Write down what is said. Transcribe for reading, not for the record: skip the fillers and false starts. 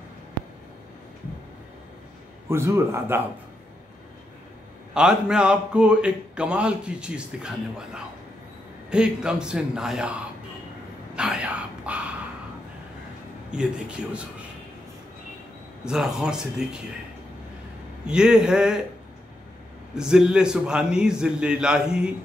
हुजूर आदाब। आज मैं आपको एक कमाल की चीज दिखाने वाला हूं, एकदम से नायाब नायाब। ये देखिए हुजूर, जरा गौर से देखिए, ये है ज़िल्ले सुब्हानी, ज़िल्ले इलाही।